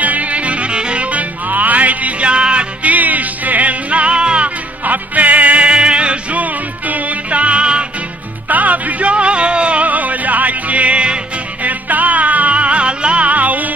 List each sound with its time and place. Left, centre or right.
0.0 s music: right
1.1 s music: right
2.3 s music: right
2.9 s music: right
4.8 s music: right
8.5 s music: right
9.1 s music: right
11.6 s music: right